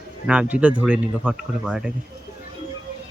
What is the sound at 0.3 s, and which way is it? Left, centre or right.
Speech, centre.